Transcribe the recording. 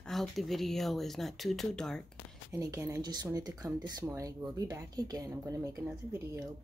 I hope the video is not too, too dark. And again, I just wanted to come this morning. We'll be back again. I'm going to make another video.